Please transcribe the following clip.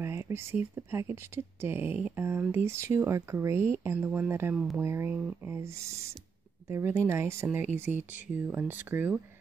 Received the package today. These two are great, and the one that I'm wearing is, they're really nice and they're easy to unscrew.